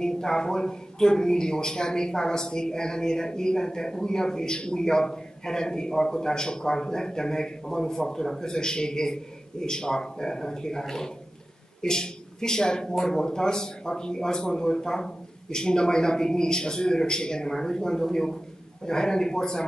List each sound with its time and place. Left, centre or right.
0.0 s a man's voice: centre